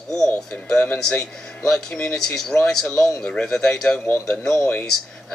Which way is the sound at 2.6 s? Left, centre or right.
Centre.